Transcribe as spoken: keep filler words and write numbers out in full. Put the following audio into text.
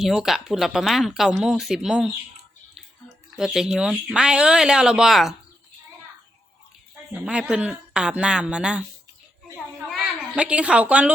หิวกะพุ่นละประมาณเก้าโมงสิบโมง ก็จะหิวไม่เอ้ยแล้วละบ่ น้องไม้เพิ่นอาบน้ำมานะ มากินข้าวก่อน.